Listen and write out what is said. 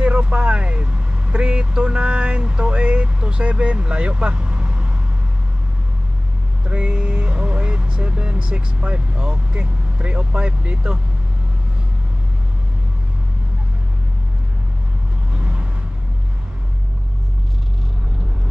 05 329 28 27, layo pa. 308765. Okay, 305 dito.